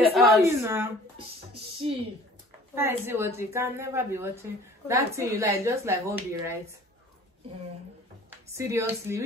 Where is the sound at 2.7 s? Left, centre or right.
Centre.